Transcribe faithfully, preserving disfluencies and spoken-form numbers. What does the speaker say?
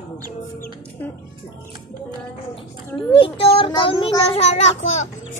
Victor kami nasara ko.